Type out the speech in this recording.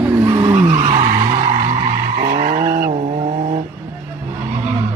(no speech)